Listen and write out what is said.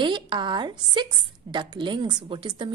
They are 6 ducklings. What is the